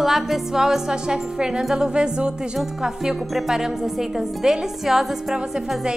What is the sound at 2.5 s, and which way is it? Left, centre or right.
A woman's voice, centre.